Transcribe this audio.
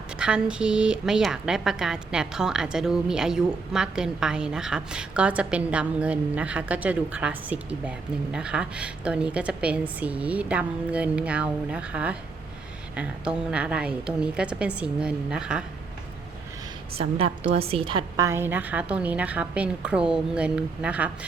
ท่านที่ไม่อยากได้ปากกาแหนบทองอาจจะดูมีอายุมากเกินไปนะคะ ก็จะเป็นดำเงินนะคะ ก็จะดูคลาสสิกอีกแบบหนึ่งนะคะ ตัวนี้ก็จะเป็นสีดำเงินเงานะคะ ตรงอะไรตรงนี้ก็จะเป็นสีเงินนะคะ สำหรับตัวสีถัดไปนะคะ ตรงนี้นะคะเป็นโครมเงินนะคะ